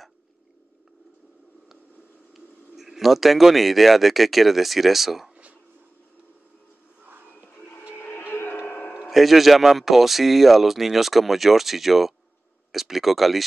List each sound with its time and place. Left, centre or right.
2.3 s speech: centre
8.0 s music: left
9.1 s speech: centre